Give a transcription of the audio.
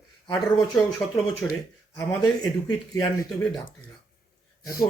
18 বছর 17 বছরে আমাদের এডুকেট কেয়ার নিতে হবে ডাক্তাররা। এত।